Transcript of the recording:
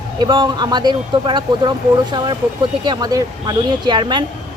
এবং আমাদের উত্তরপাড়া কোদরম পৌরসভার পক্ষ থেকে আমাদের মাননীয় চেয়ারম্যান।